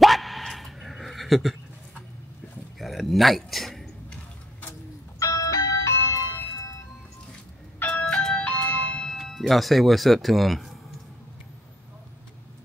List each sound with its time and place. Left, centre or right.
0.0 s dog: centre
2.8 s a sound: centre
5.2 s music: left
8.0 s music: centre